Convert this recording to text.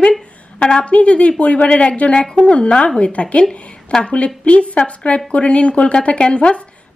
আর আপনি যদি এই পরিবারের একজন এখনো না হয়ে থাকেন তাহলে প্লিজ সাবস্ক্রাইব করে নিন কলকাতা ক্যানভাস।